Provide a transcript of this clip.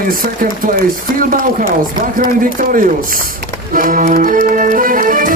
In second place, Phil Bauhaus, Bahrain Victorious.